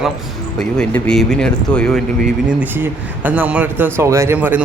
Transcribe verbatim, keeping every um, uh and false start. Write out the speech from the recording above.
അയ്യോ എന്റെ ബേബിനെ എടുത്തു, അയ്യോ എന്റെ ബേബിനെ എന്ത് ചെയ്യും, അത് നമ്മളടുത്ത് സ്വകാര്യം പറയുന്നു.